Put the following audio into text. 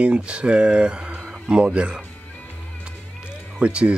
Model, which is